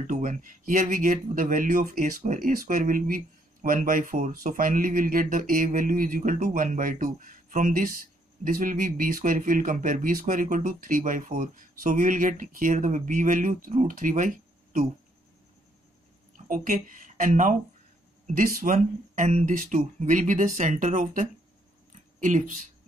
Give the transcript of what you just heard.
To 1. Here we get the value of a square. A square will be 1 by 4. So finally we'll get the a value is equal to 1 by 2. From this, this will be b square. If we will compare, b square equal to 3 by 4. So we will get here the b value root 3 by 2. Okay, and now this one and this 2 will be the center of the ellipse.